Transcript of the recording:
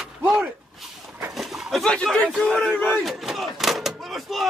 Load it! Inflection 3, 2, 1, right!